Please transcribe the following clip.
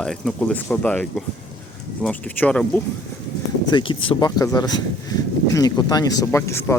Ну, коли складають, бо знову ж таки вчора був цей кіт собака, зараз ні кота, ні собаки.